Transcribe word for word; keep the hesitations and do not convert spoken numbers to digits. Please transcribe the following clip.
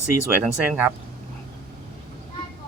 ซีสวยทั้งเส้นครับ